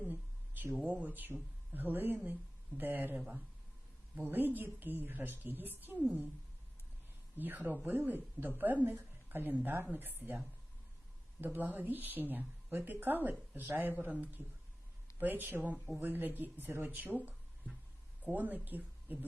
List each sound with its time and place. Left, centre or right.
0.0 s a sound: right
0.9 s speech: right
3.2 s speech: centre
4.2 s speech: right
7.3 s speech: right
11.3 s speech: right